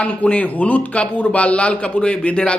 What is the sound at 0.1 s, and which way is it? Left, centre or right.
A man's voice, left.